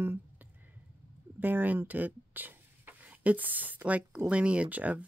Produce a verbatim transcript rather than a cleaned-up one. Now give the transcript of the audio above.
Barentage. It's like lineage of